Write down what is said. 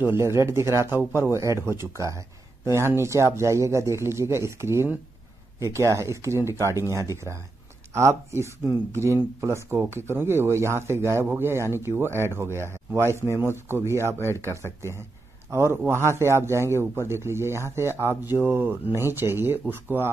जो रेड दिख रहा था ऊपर वो ऐड हो चुका है। तो यहाँ नीचे आप जाइएगा, देख लीजिएगा स्क्रीन ये क्या है, स्क्रीन रिकॉर्डिंग यहाँ दिख रहा है। आप इस ग्रीन प्लस को ओके करोगे वो यहाँ से गायब हो गया, यानी कि वो ऐड हो गया है। वॉइस मेमोज को भी आप ऐड कर सकते हैं। और वहाँ से आप जाएंगे ऊपर देख लीजिए, यहाँ से आप जो नहीं चाहिए उसको।